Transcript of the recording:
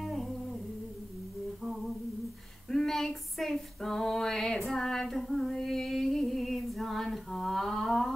Home. Make safe the way that leads on high.